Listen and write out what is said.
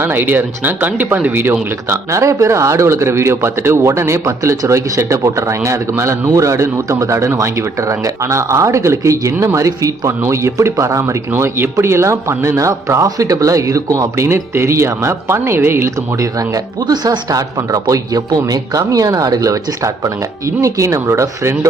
Idea இருந்துச்சுன்னா கண்டிப்பா இந்த வீடியோ உங்களுக்கு தான். நிறைய பேர் ஆடு வளர்க்குற வீடியோ பார்த்துட்டு உடனே 10 லட்ச ரூபாய்க்கு ஷெட்டை போட்டுறாங்க. அதுக்கு மேல 100 ஆடு 150 ஆடுன்னு வாங்கி விட்டுறாங்க. ஆனா ஆடுகளுக்கு என்ன மாதிரி ஃபீட் பண்ணணும், எப்படி பராமரிக்கணும், எப்படியெல்லாம் பண்ணுனா ப்ராஃபிட்டபிளா இருக்கும் அப்படின்னு தெரியாம பண்ணையவே இழுத்து மூடிடுறாங்க. புதுசா ஸ்டார்ட் பண்றப்போ எப்பவுமே கம்மியான ஆடுகளை வச்சு ஸ்டார்ட் பண்ணுங்க. இன்னைக்கு நம்மளோட ஃப்ரெண்டோட